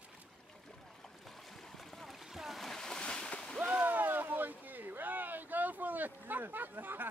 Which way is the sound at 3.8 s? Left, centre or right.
Right.